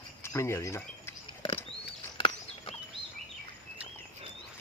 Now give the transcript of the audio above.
ไม่เหนียวดีนะ